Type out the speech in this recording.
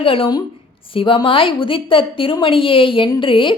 சிவமாய் உதித்த திருமணியே என்று.